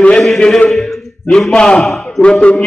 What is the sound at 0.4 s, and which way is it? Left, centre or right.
Chant, centre.